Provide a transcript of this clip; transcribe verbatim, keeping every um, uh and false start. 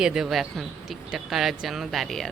দেবো এখন, টিকটক করার জন্য দাঁড়িয়ে।